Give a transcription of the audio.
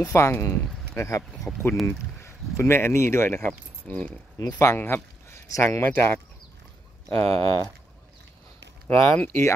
ฟังนะครับ ขอบคุณ คุณแม่แอนนี่ด้วยนะครับ หูฟังครับ สั่งมาจากร้าน